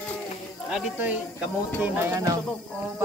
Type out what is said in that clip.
Ah, dito ay kamuti na yan oh.